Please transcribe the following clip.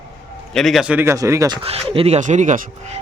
এদিকে আসো, এদিকে আসো, এদিকে আসো, এদিকে আসো, এদিকে আসো।